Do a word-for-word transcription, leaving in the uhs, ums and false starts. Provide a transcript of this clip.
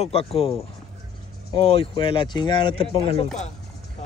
Cuaco. Oh, hijo de la chingada, no te pongas loco.